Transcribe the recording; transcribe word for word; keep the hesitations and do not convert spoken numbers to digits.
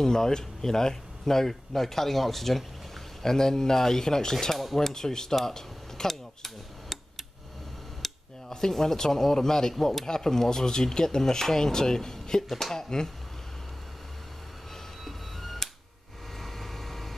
Mode, you know, no no cutting oxygen, and then uh, you can actually tell it when to start the cutting oxygen. Now I think when it's on automatic, what would happen was was you'd get the machine to hit the pattern.